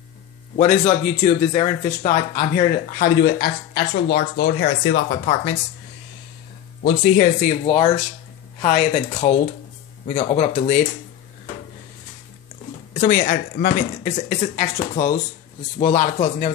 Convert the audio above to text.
What is up, YouTube? This is Aaron Fischbach. I'm here to how to do an extra large load here at Sielaff Apartments. What you see here is the large, high, and then cold. We're gonna open up the lid. It's an extra clothes. Well, a lot of clothes in there.